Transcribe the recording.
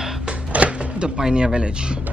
The Pioneer Village.